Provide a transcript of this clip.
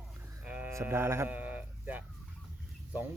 สัปดาห์แล้วครับ จะ2